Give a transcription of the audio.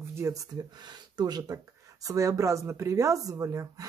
В детстве тоже так своеобразно привязывали.